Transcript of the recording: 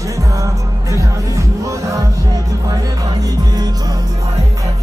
Mais j'arrive sous rodage, j'ai des fois les paniquer.